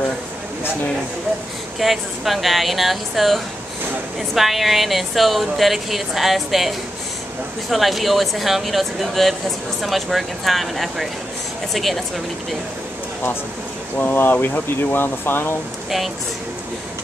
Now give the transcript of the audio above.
His name? Gags is a fun guy, you know. He's so inspiring and so dedicated to us that we feel like we owe it to him, you know, to do good because he put so much work and time and effort into getting us where we need to be. Awesome. Well, we hope you do well in the final. Thanks.